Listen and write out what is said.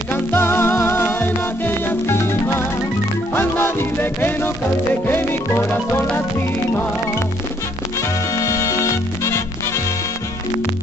Canta en aquella cima, anda dile que no cante, que mi corazón lastima.